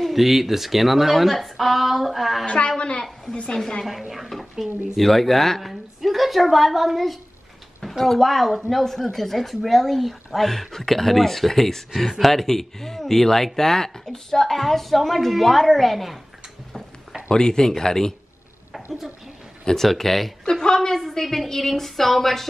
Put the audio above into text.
Do you eat the skin on that one? Let's all try one at the same time. Yeah. You like that? You could survive on this for a while with no food because it's really like. Look at Huddy's face. Huddy, do you like that? It has so much water in it. What do you think, Huddy? It's okay. It's okay? The problem is they've been eating so much.